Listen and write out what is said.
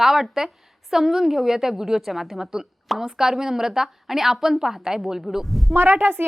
का वाटतंय, समजून घेऊया त्या व्हिडिओच्या माध्यमातून. नमस्कार, मी नम्रता आणि आपण पाहताय बोलभिडू. मराठा.